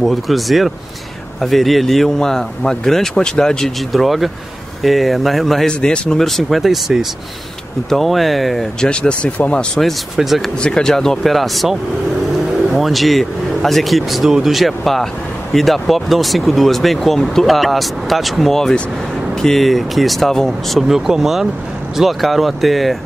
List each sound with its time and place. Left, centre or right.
0.0 s speech: centre
3.9 s speech: centre
8.8 s speech: centre
10.1 s speech: centre
10.6 s speech: centre
12.7 s speech: centre
20.8 s speech: centre